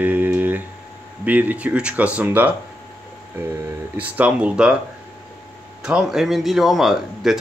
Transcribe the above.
1, 2, 3 Kasım'da İstanbul'da, tam emin değilim ama.